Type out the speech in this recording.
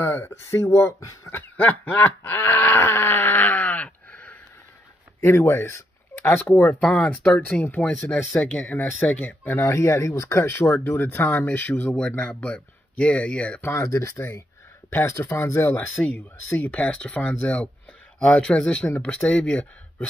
Seawalk. Anyways, I scored Fonz 13 points in that second, and he was cut short due to time issues or whatnot. But yeah, Fonz did his thing. Pastor Fonzell, I see you. I see you, Pastor Fonzell. Transitioning to Prestavia.